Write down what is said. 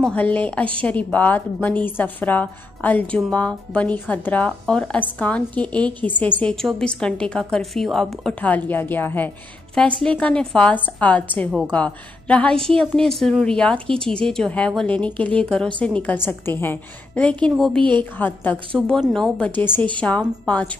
मोहल्ले अशरीबात, बनी ज़फ़रा, अलजुमा, बनी खदरा और अस्कान के एक हिस्से से 24 घंटे का कर्फ्यू अब उठा लिया गया है। फैसले का नफाज आज से होगा। रहायशी अपने ज़रूरियात की चीज़ें जो है वो लेने के लिए घरों से निकल सकते हैं, लेकिन वो भी एक हद तक। सुबह 9 बजे से शाम 5।